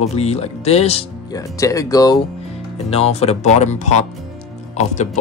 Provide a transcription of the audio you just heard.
Probably like this. Yeah, there you go. And now for the bottom part of the